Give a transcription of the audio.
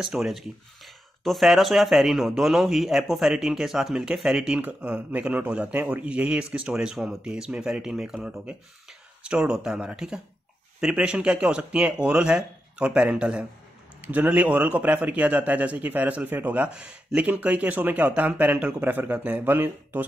Storage की। तो ferrous हो या फेरिन हो, दोनों ही एपोफेरिटिन के साथ मिलकर फेरिटीन में कन्वर्ट हो जाते हैं और यही इसकी स्टोरेज फॉर्म होती है। इसमें फेरिटीन में कन्वर्ट होकर स्टोर्ड होता है हमारा, ठीक है। प्रिपरेशन क्या क्या हो सकती है? ओरल है और पेरेंटल है। जनरली ओरल को प्रेफर किया जाता है, जैसे कि फेरस सल्फेट होगा, लेकिन कई केसों में क्या होता है, हम पेरेंटल को प्रेफर करते हैं। वन तो।